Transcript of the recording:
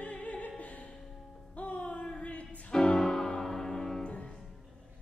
Or retard.